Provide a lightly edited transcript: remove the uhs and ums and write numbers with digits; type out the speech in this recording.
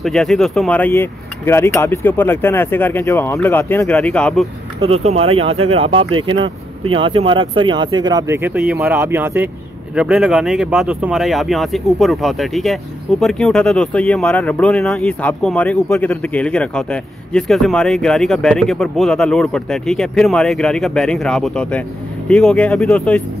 तो जैसे ही दोस्तों हमारा ये गरारी का हब इसके ऊपर लगता है ना, ऐसे करके जब हम लगाते हैं ना गरारी का हब, तो दोस्तों हमारा यहाँ से अगर आप देखें ना तो यहाँ से हमारा अक्सर यहाँ से अगर आप देखें तो ये हमारा हब यहाँ से रबड़े लगाने के बाद दोस्तों हमारा ये हब यहाँ से ऊपर उठा होता है, ठीक है। ऊपर क्यों उठा था दोस्तों, ये हमारा रबड़ों ने ना इस हब को हमारे ऊपर की तरफ धकेल के रखा होता है, जिसकी वजह से हमारे गरारी का बैरिंग के ऊपर बहुत ज़्यादा लोड पड़ता है, ठीक है। फिर हमारे गरारी का बैरिंग ख़राब होता होता है, ठीक हो गया। अभी दोस्तों इस